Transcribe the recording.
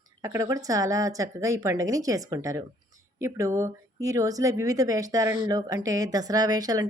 అక్కడ కూడా చాలా చక్కగా ఈ పండుగని చేసుకుంటారు. ఇప్పుడు ఈ రోజుల వివిధ వేషధారణలో అంటే దసరా వేషాలు.